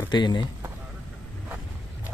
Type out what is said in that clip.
Seperti ini.